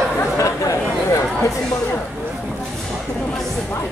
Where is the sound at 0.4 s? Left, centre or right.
Left.